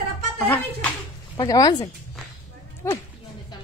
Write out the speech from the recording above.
Ajá. Para que avancen. Uy.